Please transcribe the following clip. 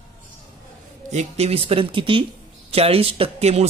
1 ते 20 पर्यंत किती? 40% मूळ.